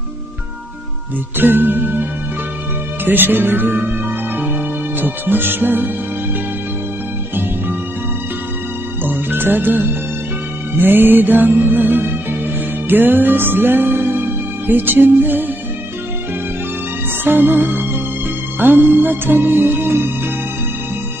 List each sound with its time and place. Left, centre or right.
1.4 s music: right
3.1 s music: right
5.0 s music: right
9.0 s speech: right
10.8 s music: right
17.2 s music: right